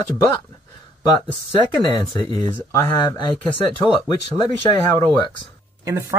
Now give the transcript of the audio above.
But the second answer is I have a cassette toilet, which let me show you how it all works. In the front